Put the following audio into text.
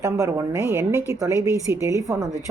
September 1 என்னைக்கு தொலைபேசி telephone வந்துச்சோ.